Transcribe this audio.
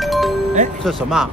哎，这什么？